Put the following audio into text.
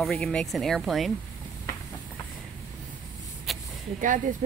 Reegan makes an airplane. We got this.